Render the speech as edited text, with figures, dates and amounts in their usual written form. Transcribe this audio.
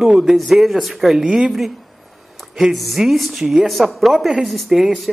Desejas ficar livre, resiste, e essa própria resistência.